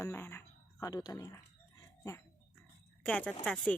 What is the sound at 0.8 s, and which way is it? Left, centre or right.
Speech, left.